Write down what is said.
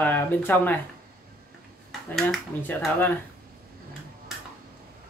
Và bên trong này đây nhá, mình sẽ tháo ra này.